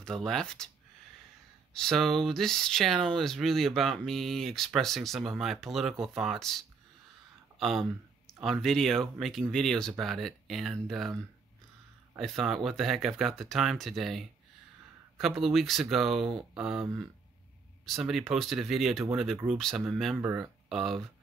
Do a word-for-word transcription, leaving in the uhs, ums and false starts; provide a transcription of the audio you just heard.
The left. So this channel is really about me expressing some of my political thoughts um, on video, making videos about it, and um, I thought, what the heck, I've got the time today. A couple of weeks ago, um, somebody posted a video to one of the groups I'm a member of.